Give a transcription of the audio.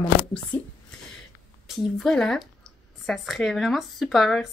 Mon nom aussi. Puis voilà, ça serait vraiment super.